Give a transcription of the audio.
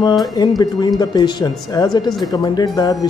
in between the patients, as it is recommended that we